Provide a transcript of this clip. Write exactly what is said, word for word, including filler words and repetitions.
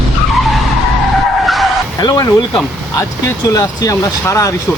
Hello and welcome. আজকে চলে আসছি আমরা সারা রিসোর্ট।